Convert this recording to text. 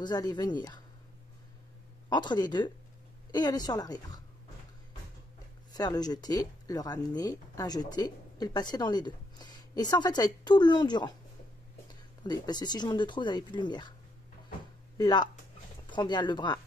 Vous allez venir entre les deux et aller sur l'arrière. Faire le jeté, le ramener, un jeté et le passer dans les deux. Et ça, en fait, ça va être tout le long du rang. Attendez, parce que si je monte de trop, vous n'avez plus de lumière. Là, on prend bien le brin.